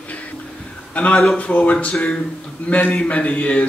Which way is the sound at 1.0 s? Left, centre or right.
Left.